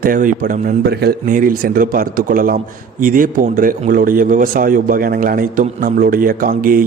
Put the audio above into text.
தேவைப்படும் நண்பர்கள் நேரில் சென்று பார்த்து கொள்ளலாம். இதே போன்று உங்களுடைய விவசாய உபகரணங்கள் அனைத்தும் நம்மளுடைய காங்கேய.